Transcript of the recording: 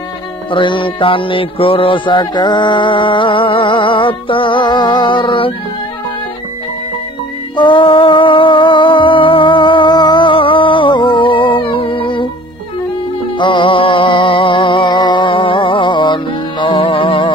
Ringkani goro saketer.